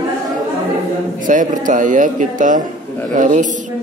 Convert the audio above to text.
Saya percaya kita harus.